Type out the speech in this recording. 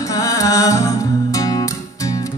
How.